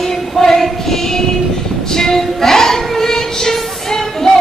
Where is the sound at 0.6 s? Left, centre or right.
Centre.